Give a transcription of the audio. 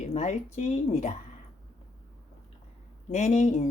말지니라. 내내.